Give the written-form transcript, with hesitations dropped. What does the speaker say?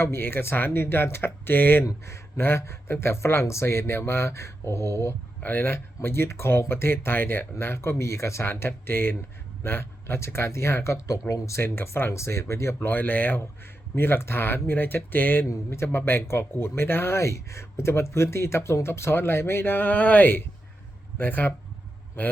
มีเอกสารยืนยันชัดเจนนะตั้งแต่ฝรั่งเศสเนี่ยมาโอ้โหอะไรนะมายึดครองประเทศไทยเนี่ยนะก็มีเอกสารชัดเจนนะรัชกาลที่ 5 ก็ตกลงเซ็นกับฝรั่งเศสไปเรียบร้อยแล้ว มีหลักฐานมีอะไรชัดเจนไม่จะมาแบ่งเกาะกูดไม่ได้ มันจะมาพื้นที่ทับทรงทับซ้อนอะไรไม่ได้ นะครับ